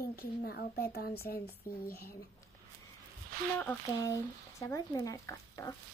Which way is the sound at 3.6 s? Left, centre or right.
Centre.